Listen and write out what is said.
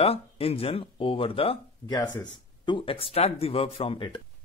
The engine over the gases to extract the work from it.